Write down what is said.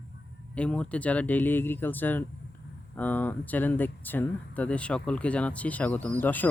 এই মুহূর্তে যারা daily agriculture channel দেখছেন তাদের সকলকে জানাচ্ছি স্বাগতম। দর্শক।